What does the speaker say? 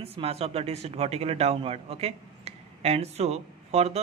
Mass of the disc is vertically downward. Okay, and so for the